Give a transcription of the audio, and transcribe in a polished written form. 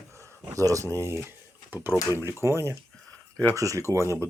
Зараз ми її попробуємо лікування. Якщо ж лікування буде.